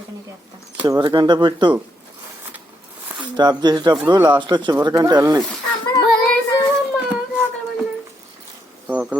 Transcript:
చివరికంటే పెట్టు. స్టాప్ చేసేటప్పుడు లాస్ట్లో చివరికంటే వెళ్ళని. లోకల్.